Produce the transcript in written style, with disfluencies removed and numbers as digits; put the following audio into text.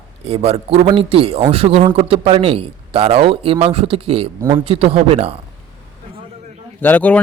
এবার কোরবানিতে অংশগ্রহণ করতে পারেনি, তারাও এ মাংস থেকে বঞ্চিত হবে না। যারা কোরবানি।